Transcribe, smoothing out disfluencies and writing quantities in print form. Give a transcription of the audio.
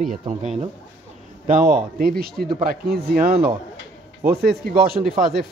Estão vendo? Então, ó, tem vestido para 15 anos, ó. Vocês que gostam de fazer